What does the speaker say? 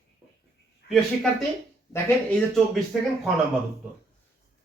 প্রিয় শিক্ষার্থী দেখেন, এই যে 24 সেকেন্ড খ নাম্বার উত্তর।